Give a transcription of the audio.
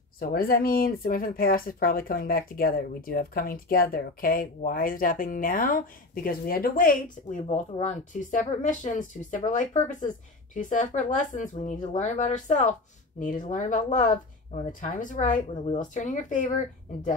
So what does that mean? Somebody from the past is probably coming back together. We do have coming together, okay? Why is it happening now? Because we had to wait. We both were on two separate missions, two separate life purposes, two separate lessons. We needed to learn about ourselves, needed to learn about love. And when the time is right, when the wheels turn in your favor, and